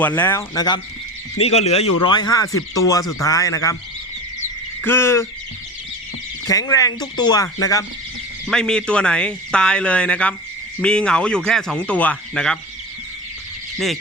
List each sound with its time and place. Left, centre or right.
0.0 s speech: centre
4.8 s speech: centre
6.5 s speech: centre
13.7 s frog: centre